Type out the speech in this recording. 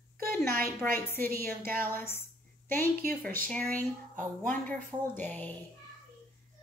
Good night, bright city of Dallas. Thank you for sharing a wonderful day.